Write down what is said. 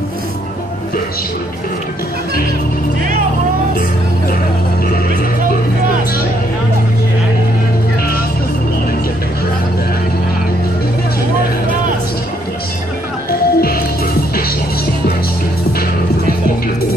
Best drink ever. Damn, Ross! Where's the Coke?